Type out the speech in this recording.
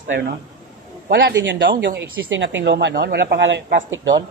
Tayo, no? Wala din yun dong, yung existing nating luma noon. Wala pangalan plastic doon.